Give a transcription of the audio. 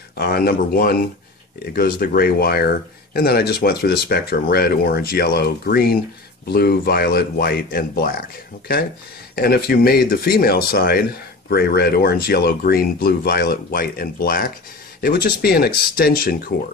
On number 1, it goes to the gray wire, and then I just went through the spectrum: red, orange, yellow, green, blue, violet, white, and black. Okay? And if you made the female side gray, red, orange, yellow, green, blue, violet, white, and black, it would just be an extension cord.